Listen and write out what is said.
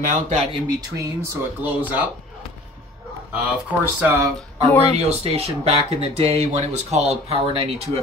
Mount that in between so it glows up. Of course, our radio station back in the day when it was called Power 92.